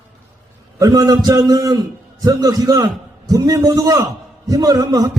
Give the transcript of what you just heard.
얼마 남지 않는 선거 기간 국민 모두가 힘을 한번 합.